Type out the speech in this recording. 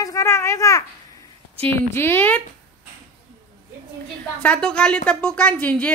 Sekarang ayo Kak. Jinjit. Satu kali tepukan jinjit.